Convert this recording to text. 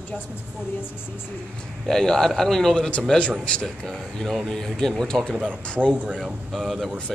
Adjustments before the SEC season? Yeah, I don't even know that it's a measuring stick. I mean, again, we're talking about a program that we're facing.